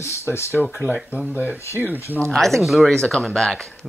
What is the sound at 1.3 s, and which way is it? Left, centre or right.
Speech, right.